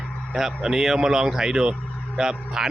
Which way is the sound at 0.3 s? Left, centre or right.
Centre.